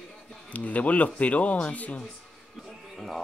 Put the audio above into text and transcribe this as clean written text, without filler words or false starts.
El De Paul lo esperó, encima. No.